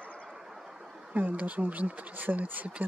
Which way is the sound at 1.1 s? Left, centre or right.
Right.